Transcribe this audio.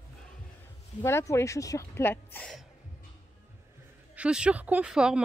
Voilà pour les chaussures plates. Chaussures conformes.